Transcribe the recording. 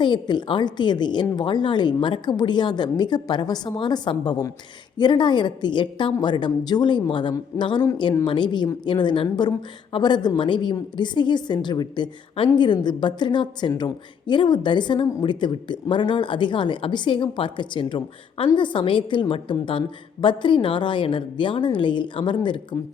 அதிசயத்தில் ஆழ்த்தியது என் வாழ்நாளில் மறக்க முடியாத மிக பரவசமான சம்பவம். 2008ஆம் வருடம் ஜூலை மாதம் நானும் என் மனைவியும் எனது நண்பரும் அவரது மனைவியும் ரிஷிகேஷ் சென்றுவிட்டு அங்கிருந்து பத்ரிநாத் சென்றோம். இரவு தரிசனம் முடித்துவிட்டு மறுநாள் அதிகாலை அபிஷேகம் பார்க்கச் சென்றோம். அந்த சமயத்தில் மட்டும்தான் பத்ரி நாராயணர் தியான நிலையில் அமர்ந்திருக்கும்.